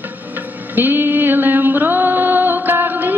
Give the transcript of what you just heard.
Me lembrou.